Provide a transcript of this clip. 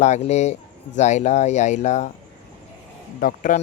लागले जायला यायला. डॉक्टरांनी.